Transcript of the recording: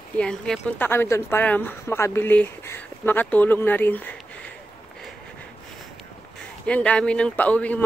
Yan, kaya punta kami doon para makabili at makatulong na rin. Yan, dami ng pauwing.